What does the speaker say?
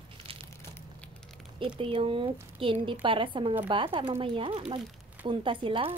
Ito yung candy para sa mga bata mamaya. Magpunta sila.